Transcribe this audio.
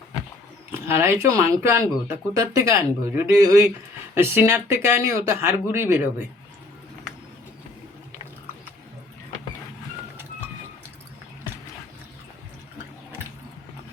250 মাংস আনবো, তা কোথার থেকে আনবো? যদি ওই সিনার থেকে আনি, ও তো হাড়গুড়ি বেরোবে।